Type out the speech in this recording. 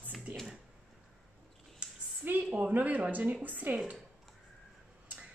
Sa time. Svi ovnovi rođeni u sredu.